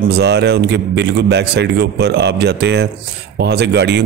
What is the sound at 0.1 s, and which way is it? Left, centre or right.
Speech, right.